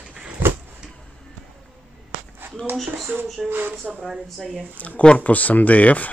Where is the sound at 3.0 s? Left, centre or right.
Right.